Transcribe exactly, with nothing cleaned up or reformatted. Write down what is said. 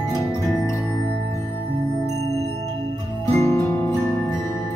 (no speech)